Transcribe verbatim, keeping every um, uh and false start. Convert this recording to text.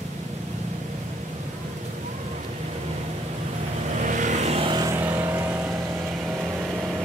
(no speech)